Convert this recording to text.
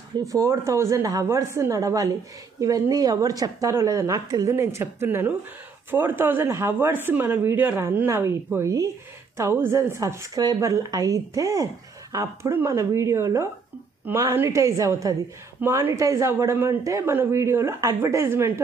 4000 hours నడవాలి. ఇవన్నీ ఎవరు చెప్తారో లేదో నాకు తెలియదు, నేను చెప్తున్నాను. 4000 అవర్స్ మన వీడియో రన్ అయిపోయి 1000 సబ్స్క్రైబర్లు అయితే అప్పుడు మన వీడియోలో మానిటైజ్ అవుతుంది. మానిటైజ్ అవ్వడం అంటే మన వీడియోలో అడ్వర్టైజ్మెంట్.